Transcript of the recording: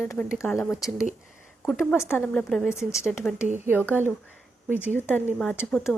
కాలం వచ్చింది. కుటుంబ స్థానంలో ప్రవేశించినటువంటి యోగాలు మీ జీవితాన్ని మార్చిపోతూ.